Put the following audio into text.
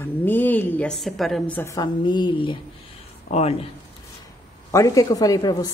Família, separamos a família. Olha, olha o que que eu falei pra vocês.